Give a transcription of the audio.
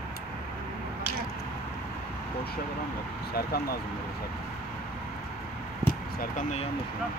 Koşacak adam yok. Serkan lazım burada, Serkan. Serkan'la iyi anlaşıyorum.